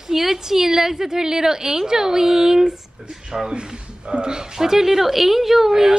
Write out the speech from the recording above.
Cute she looks with her little angel wings. It's Charlie's. With her little angel wings.